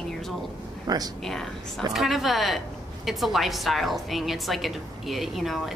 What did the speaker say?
Years old. Nice. Yeah, so it's kind of a lifestyle thing. It's like, you know,